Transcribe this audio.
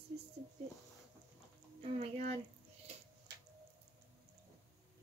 Just a bit. Oh my god.